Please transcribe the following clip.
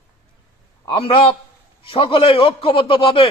আমরা সকলেই ঐক্যবদ্ধভাবে।